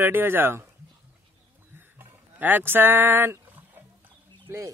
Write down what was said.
Ready हो जाओ। Action. Play.